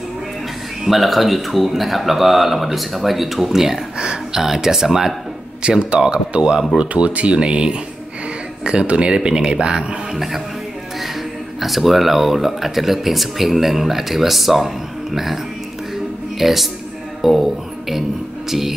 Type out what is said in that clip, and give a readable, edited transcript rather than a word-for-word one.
เมื่อเราเข้า YouTube นะครับเราก็ลองมาดูสิครับว่า YouTube เนี่ย จะสามารถเชื่อมต่อกับตัวบลูทูธที่อยู่ใน เครื่องตัวนี้ได้เป็นยังไงบ้างนะครับ สมมติว่าเราอาจจะเลือกเพลงสักเพลงหนึ่งเราอาจจะว่า song นะฮะ SONG.